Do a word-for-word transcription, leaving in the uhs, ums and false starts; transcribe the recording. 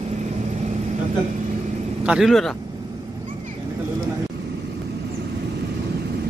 কাটিলো এটা।